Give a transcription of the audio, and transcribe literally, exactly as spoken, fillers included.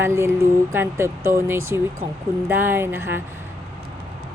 การเรียนรู้การเติบโตในชีวิตของคุณได้นะคะ